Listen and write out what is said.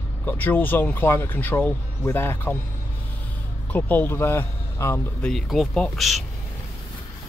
Got dual zone climate control with aircon, cup holder there, and the glove box.